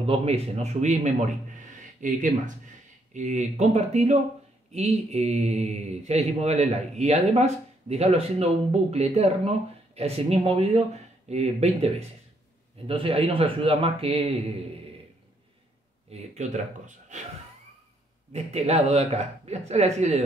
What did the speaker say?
2 meses no subí y me morí. ¿Qué más? Compartilo y ya dijimos dale like. Y además, dejalo haciendo un bucle eterno a ese mismo video 20 veces. Entonces ahí nos ayuda más que otras cosas. De este lado de acá. Sale así de